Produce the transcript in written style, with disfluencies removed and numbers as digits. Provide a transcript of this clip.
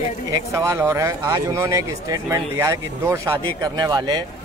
एक सवाल और है, आज उन्होंने एक स्टेटमेंट दिया है कि दो शादी करने वाले।